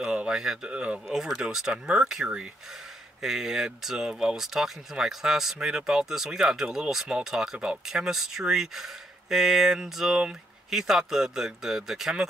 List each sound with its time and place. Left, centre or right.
0.0 s speech: centre
0.7 s speech: centre
1.1 s speech: centre